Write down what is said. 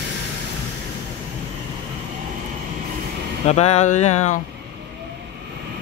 拜拜啊，再见啊。